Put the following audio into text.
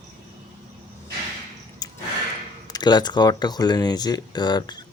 Clutch কভারটা খুলে নিয়েছি। এবার।